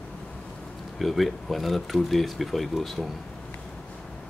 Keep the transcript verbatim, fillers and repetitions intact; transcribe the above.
He'll wait for another two days before he goes home.